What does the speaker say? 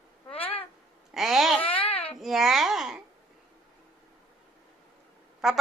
Yeah.